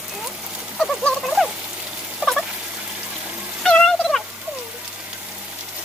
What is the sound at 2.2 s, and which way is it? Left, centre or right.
Fowl, centre.